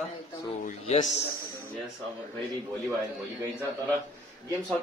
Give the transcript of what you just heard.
So yes. Yes, अब फेरि भोलि भयो भने भोलि गइन्छ, तर गेम।